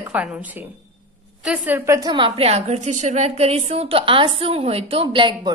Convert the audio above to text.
લખવાનું છે. તો સર્વપ્રથમ આપણે આગળથી શરૂઆત કરીશું. તો આ શું હોય? તો બ્લેકબોર્ડ.